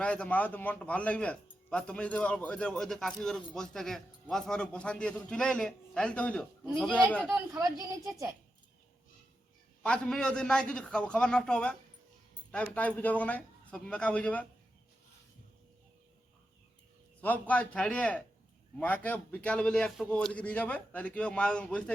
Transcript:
তো মা তো মনটা ভালো লাগবে। বা তুমি যদি ওদের কাশি করে বসে থাকে, ওয়ার সামনে বসান দিয়ে তুমি চলে এলে, তাহলে তো হইলো। সবই হবে। নিজেরাই তো তখন খাবার জন্য চেঁচায়। 5 মিনিট ওদের নাই কিছু খাবার নষ্ট হবে, টাইম টাইম কিছু হবে না, সব মেকআপ হয়ে যাবে। সব কাজ ছাড়িয়ে মাকে বিকাল বেলা একটুকু ওদিকে নিয়ে যাবে, তাহলে কি হবে, মা বসে।